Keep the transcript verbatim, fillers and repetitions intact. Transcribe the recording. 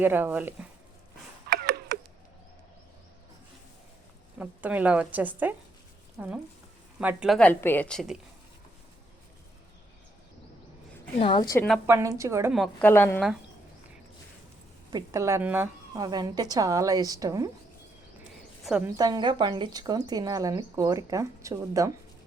రావాలి. మొత్తం ఇలా వచ్చేస్తే మనం మట్టిలో కలిపేయచ్చు. ఇది నాకు చిన్నప్పటి నుంచి కూడా మొక్కలన్నా పిట్టలన్నా అవంటే చాలా ఇష్టం. సొంతంగా పండించుకొని తినాలని కోరిక, చూద్దాం.